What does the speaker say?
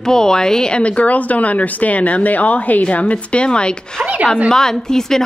Boy, and the girls don't understand him. They all hate him. It's been like a month. He's been